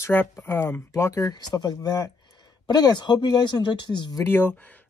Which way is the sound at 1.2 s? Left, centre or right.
Left.